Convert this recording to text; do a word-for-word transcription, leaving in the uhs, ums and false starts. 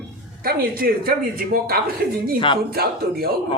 ถ้ามีซื้อถ้ามีสิบ่กลับสิยิง ครับ ศูนย์สามตัวเดียว